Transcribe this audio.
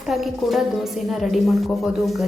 ಆಗಿ ಕೂಡ ದೋಸೆನ ರೆಡಿ ಮಾಡ್ಕೋಬೋದು.